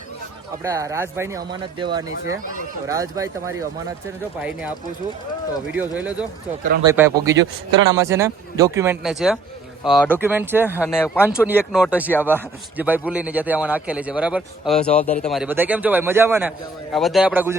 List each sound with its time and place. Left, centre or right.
0.6 s speech: centre
5.7 s a man's voice: centre
10.8 s speech: centre
11.3 s a man's voice: centre